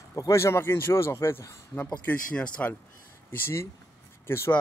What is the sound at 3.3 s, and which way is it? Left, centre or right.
Speech, left.